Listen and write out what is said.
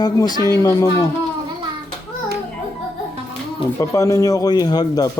Hug mo si mama mo. Oh, paano niyo ako i-hug dapat?